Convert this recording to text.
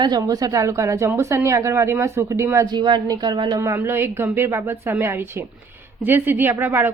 જંબુસર તાલુકાના જંબુસરની આંગણવાડીમાં સુખડીમાં જીવાત નીકળવાનો મામલો એક ગંભીર બાબત સામે આવી છે, જે સીધી આપણા બાળકો.